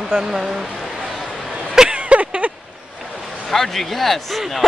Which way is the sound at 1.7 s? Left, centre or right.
Centre.